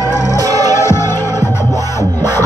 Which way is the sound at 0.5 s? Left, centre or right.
Right.